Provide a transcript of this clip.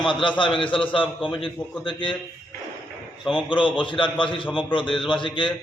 মাদ্রাসা এবং ইসালে সাহেব কমিটির পক্ষ থেকে সমগ্র বসিরহাটবাসী, সমগ্র দেশবাসীকে।